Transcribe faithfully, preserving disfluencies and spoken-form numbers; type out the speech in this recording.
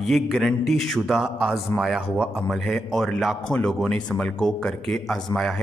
ये गारंटी शुदा आजमाया हुआ अमल है और लाखों लोगों ने इस अमल को करके आजमाया है।